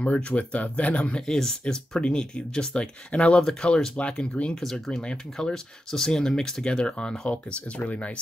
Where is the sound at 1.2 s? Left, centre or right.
Centre.